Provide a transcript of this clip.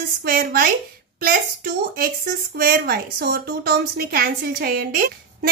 Square y plus 2x square y. So two టర్మ్స్ని cancel చేయండి.